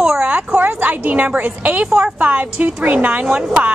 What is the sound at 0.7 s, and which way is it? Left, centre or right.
A woman's voice, right.